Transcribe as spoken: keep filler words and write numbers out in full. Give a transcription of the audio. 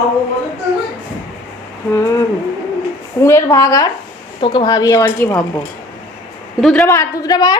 হুম, কুঁড়ের ভাগ আর তোকে ভাবি আবার কি ভাববো। দুধটা বার, দুধটা বার।